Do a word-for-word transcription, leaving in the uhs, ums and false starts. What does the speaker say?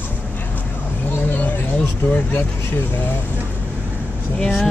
Yeah, they're out. All the stores got their shit out. So Yeah.